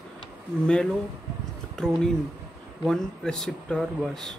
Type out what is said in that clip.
Melatonin 1 receptor was.